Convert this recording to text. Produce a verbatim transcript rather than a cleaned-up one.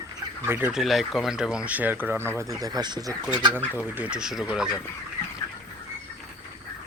ভিডিওটি like, comment এবং share করে অন্য ভাইদের দেখার সুযোগ করে দিবেন। তো ভিডিওটি শুরু করা যাক।